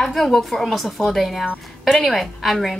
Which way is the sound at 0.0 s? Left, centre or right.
Centre.